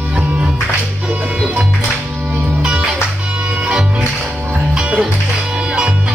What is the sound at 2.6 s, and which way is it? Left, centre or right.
Music, centre.